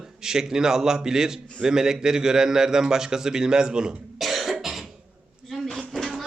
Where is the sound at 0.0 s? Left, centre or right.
Centre.